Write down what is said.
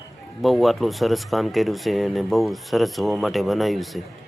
બહુ આટલું સરસ કામ કર્યું છે અને બહુ સરસ જોવા માટે બનાવ્યું છે.